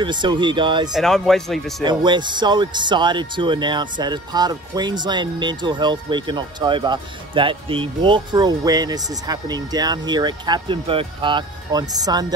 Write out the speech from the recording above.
Vasil here, guys. And I'm Wesley Vasil. And we're so excited to announce that as part of Queensland Mental Health Week in October, that the Walk for Awareness is happening down here at Captain Burke Park on Sunday.